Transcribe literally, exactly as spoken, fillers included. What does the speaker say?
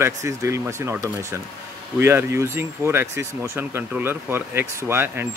Axis drill machine automation. We are using four axis motion controller for X, Y and